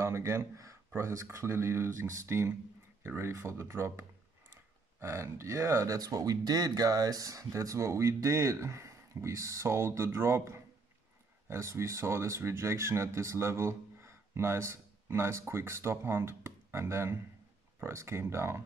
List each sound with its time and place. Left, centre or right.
0.0 s speech: right
5.0 s speech: right